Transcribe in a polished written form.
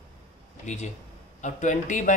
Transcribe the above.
लीजिए। अब 20 बाय।